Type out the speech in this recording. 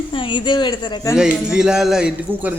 ఇదే పెడతారా? ఇక ఇడ్లీలా ఇడ్లీ కుక్కర్.